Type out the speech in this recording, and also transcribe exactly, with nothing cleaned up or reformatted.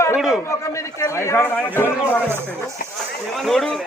చూడు. ముఖం మీదకి వెళ్ళి చూడు.